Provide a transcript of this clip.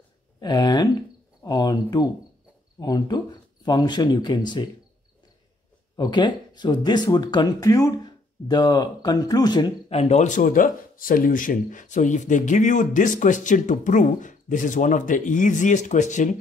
and onto function, you can say. Okay, so this would conclude the conclusion and also the solution. So if they give you this question to prove, this is one of the easiest question.